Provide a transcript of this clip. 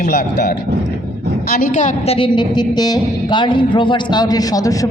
আক্তার। আনিকা আক্তারের নেতৃত্বে গার্লিং রোভার স্কাউটের সদস্য।